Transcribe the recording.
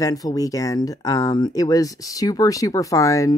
Eventful weekend. It was super, super fun.